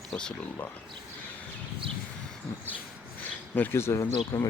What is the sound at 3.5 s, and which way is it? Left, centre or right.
Speech, left.